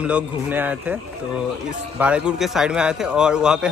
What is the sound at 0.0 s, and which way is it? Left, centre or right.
Speech, centre.